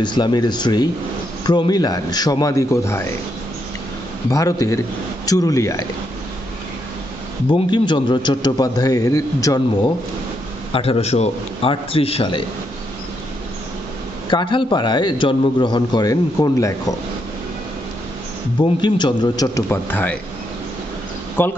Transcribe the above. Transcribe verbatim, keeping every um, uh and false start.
ইসলামের স্ত্রী প্রমীলার সমাধি কোথায়? ভারতের চুরুলিয়ায়। বঙ্কিমচন্দ্র চট্টোপাধ্যায়ের জন্ম আঠারোশো আটত্রিশ সালে। কাঁঠালপাড়ায় জন্মগ্রহণ করেন কোন লেখক? বঙ্কিমচন্দ্র চট্টোপাধ্যায়।